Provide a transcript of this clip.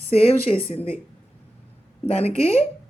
Save చేసింది. దానికి.